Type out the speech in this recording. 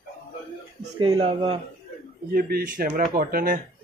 इसके अलावा ये भी शैमरा कॉटन है।